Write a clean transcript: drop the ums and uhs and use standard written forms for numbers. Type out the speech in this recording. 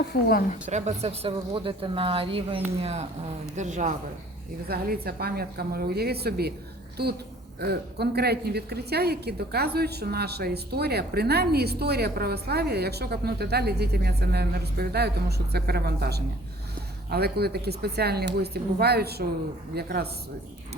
Фон. Треба це все виводити на рівень держави. І взагалі ця пам'ятка може, уявіть собі, тут конкретні відкриття, які доказують, що наша історія, принаймні історія православ'я, якщо копнути далі, дітям я це не розповідаю, тому що це перевантаження. Але коли такі спеціальні гості бувають, що якраз.